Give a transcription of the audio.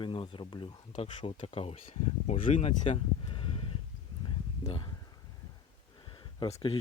Вино зроблю. Так що така ось ожина ця. Да. Розкажіть.